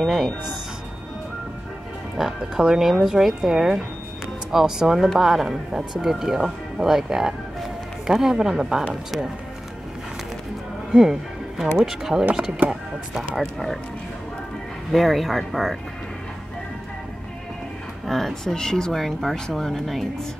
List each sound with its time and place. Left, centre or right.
0.0 s speech: centre
2.1 s speech: centre
10.9 s music: centre
11.8 s speech: centre
12.6 s speech: right
13.4 s speech: centre
14.9 s speech: centre
18.0 s speech: centre